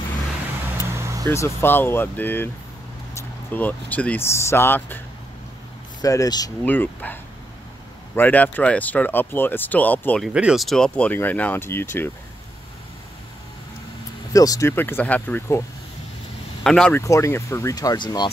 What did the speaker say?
Here's a follow-up, dude, to the sock fetish loop. Right after I started upload, it's still uploading. Video's still uploading right now onto YouTube. I feel stupid because I have to record. I'm not recording it for retards in Los